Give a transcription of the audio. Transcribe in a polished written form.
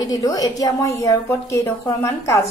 দিলোঁ। এতিয়া মই ইয়াৰ ওপৰত কেইডোখৰমান কাজু।